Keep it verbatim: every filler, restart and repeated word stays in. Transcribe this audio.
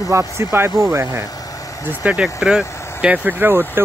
वापसी पाइप हो वह है जिससे ट्रैक्टर टेफिटर होते।